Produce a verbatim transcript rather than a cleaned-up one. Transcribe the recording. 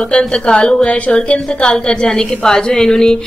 का इंतकाल हुआ है। शौहर के इंतकाल कर जाने के बाद जो है इन्होंने।